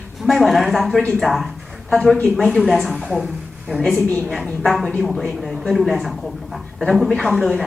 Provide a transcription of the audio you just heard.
ไม่ไหวแล้วนะจ๊ะธุรกิจจ๋าถ้าธุรกิจไม่ดูแลสังคมอย่าง SCB เนี่ยมีตั้งมูลนิธิของตัวเองเลยเพื่อดูแลสังคมนะคะแต่ถ้าคุณไม่ทำเลยนะ